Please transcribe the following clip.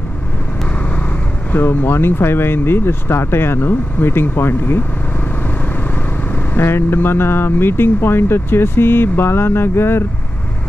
So morning 5 అయింది, just start అయ్యాను meeting పాయింట్కి. అండ్ మన మీటింగ్ పాయింట్ వచ్చేసి బాలానగర్.